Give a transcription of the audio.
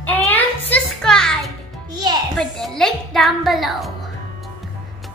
And subscribe. Yes. Put the link down below.